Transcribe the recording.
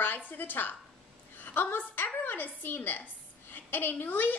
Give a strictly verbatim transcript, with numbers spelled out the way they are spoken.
Rise to the top. Almost everyone has seen this. In a newly